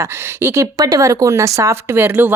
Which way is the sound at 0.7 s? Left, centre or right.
Right.